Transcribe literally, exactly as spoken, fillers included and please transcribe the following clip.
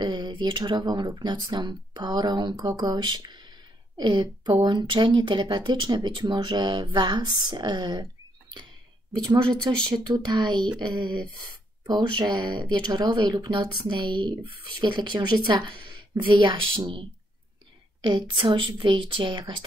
wieczorową lub nocną porą kogoś, połączenie telepatyczne być może Was, być może coś się tutaj w porze wieczorowej lub nocnej w świetle księżyca wyjaśni. Coś wyjdzie, jakaś